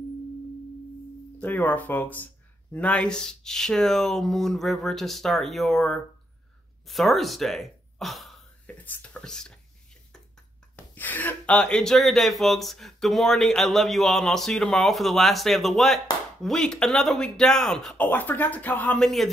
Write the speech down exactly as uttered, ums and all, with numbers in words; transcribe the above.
There you are, folks. Nice, chill Moon River to start your Thursday. Oh, it's Thursday. Uh, enjoy your day, folks. Good morning. I love you all, and I'll see you tomorrow for the last day of the what? Week. Another week down. Oh, I forgot to count how many of